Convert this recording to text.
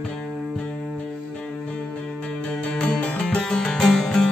(no speech)